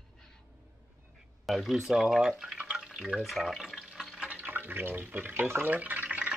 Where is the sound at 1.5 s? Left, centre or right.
Centre.